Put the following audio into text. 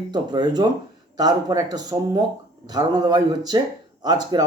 প্রয়োজন, তার উপর একটা সম্যক ধারণা দেওয়াই হচ্ছে আজকের।